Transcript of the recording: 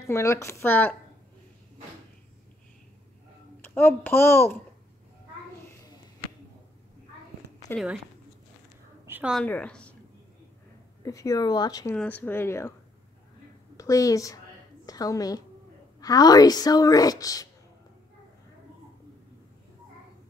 Me look fat. I'm poor. Anyway, Chandras, if you're watching this video, please tell me, how are you so rich?